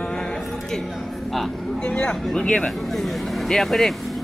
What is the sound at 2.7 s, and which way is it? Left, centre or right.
Speech, centre.